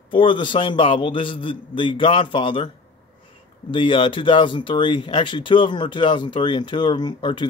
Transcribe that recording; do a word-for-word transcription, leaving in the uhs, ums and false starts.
Four of the same Bible. This is the, the Godfather, the uh, two thousand three. Actually, two of them are two thousand three and two of them are two.